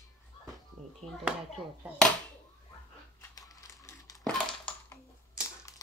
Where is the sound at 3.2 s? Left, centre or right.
Centre.